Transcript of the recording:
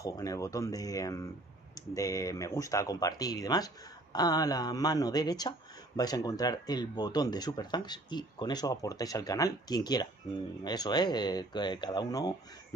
En el botón de me gusta, compartir y demás, a la mano derecha vais a encontrar el botón de Super Thanks y con eso aportáis al canal quien quiera. Eso es, cada uno.